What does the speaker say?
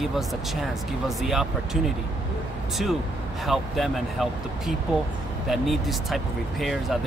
Give us the chance, give us the opportunity to help them and help the people that need this type of repairs.